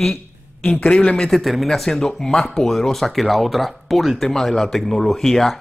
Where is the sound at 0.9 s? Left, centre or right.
Left.